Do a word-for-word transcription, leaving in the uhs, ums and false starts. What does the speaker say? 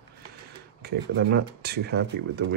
Okay, but I'm not too happy with the way.